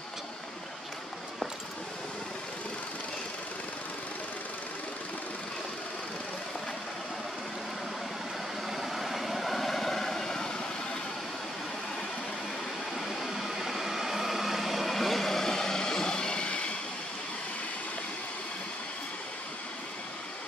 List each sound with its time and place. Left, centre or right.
8.6 s vehicle: centre
12.9 s vehicle: centre; by 16.7 s left